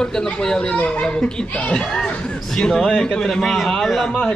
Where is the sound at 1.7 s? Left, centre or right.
Centre.